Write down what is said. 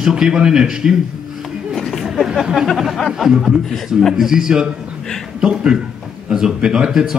Ist okay, wenn ich nicht stimme. Überprüfe es zumindest. Das ist ja doppelt. Also bedeutet.